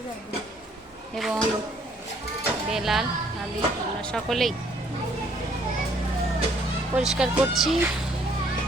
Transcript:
এবং বেলাল, আমি, আমরা সকলেই পরিষ্কার করছি।